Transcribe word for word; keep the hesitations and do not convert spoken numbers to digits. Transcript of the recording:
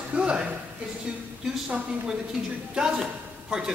Good is to do something where the teacher doesn't participate.